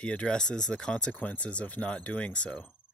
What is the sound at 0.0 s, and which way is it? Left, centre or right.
Speech, centre.